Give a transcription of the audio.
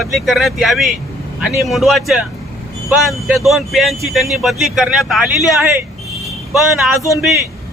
बदली करण्यात यावी आणि मुंडवाच्या पण ते दोन PIची त्यांनी बदली करण्यात आलेली आहे, पण अजून बी.